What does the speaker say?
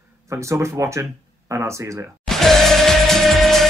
Thank you so much for watching, and I'll see you later.